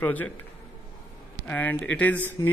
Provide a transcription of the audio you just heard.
Project, and it is